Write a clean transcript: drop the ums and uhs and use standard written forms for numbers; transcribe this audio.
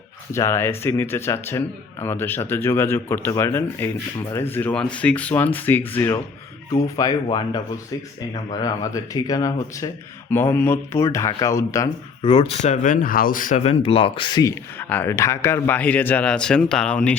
যারা এসি নিতে চাচ্ছেন, আমাদের সাথে যোগাযোগ করতে পারেন এই নাম্বারে, 01616025166 এই নাম্বারে। আমাদের ঠিকানা হচ্ছে মোহাম্মদপুর, ঢাকা উদ্যান, Road 7, House 7, Block C। আর ঢাকার বাহিরে যারা আছেন, তারাও।